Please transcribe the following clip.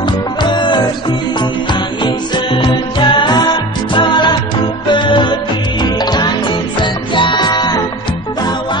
Pergi. Angin senja, bawalah ku pergi. Angin senja, bawa.